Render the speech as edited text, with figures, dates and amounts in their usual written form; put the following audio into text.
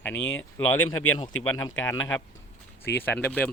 อันนี้รอเล่มทะเบียน 60 วันทำการนะครับ สีสันเดิมๆ